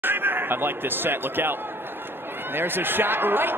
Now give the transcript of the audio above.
I like this set. Look out. There's a shot right.